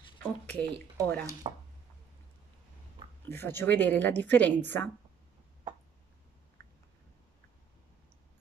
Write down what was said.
Ok, ora vi faccio vedere la differenza.